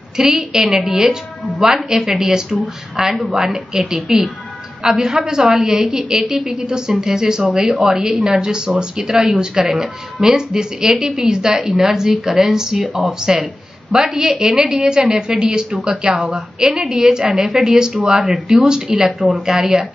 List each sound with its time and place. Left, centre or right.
0.4 s a woman's voice: centre
0.7 s a woman's voice: centre